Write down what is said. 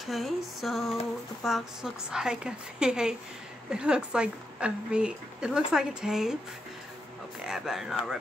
Okay, so the box looks like a V8. It looks like a V. It looks like a tape. Okay, I better not rip.